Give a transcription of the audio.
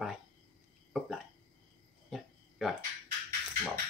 Bay úp lại nha. Rồi 1.